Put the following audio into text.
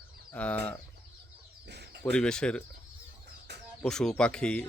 পরিবেশের পশু পাখি।